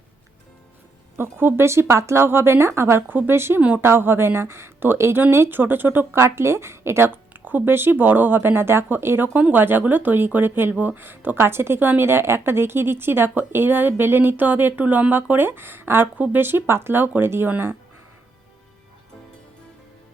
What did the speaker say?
তো খুব বেশি পাতলাও হবে না, আবার খুব বেশি মোটাও হবে না। তো এই জন্যে ছোট ছোট কাটলে এটা খুব বেশি বড় হবে না। দেখো এরকম গজাগুলো তৈরি করে ফেলবো। তো কাছে থেকেও আমি একটা দেখিয়ে দিচ্ছি। দেখো এইভাবে বেলে নিতে হবে একটু লম্বা করে, আর খুব বেশি পাতলাও করে দিও না।